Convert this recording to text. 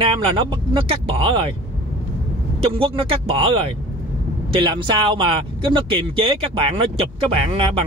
Nam là nó cắt bỏ rồi, Trung Quốc nó cắt bỏ rồi, thì làm sao mà cứ nó kiềm chế các bạn, nó chụp các bạn bằng.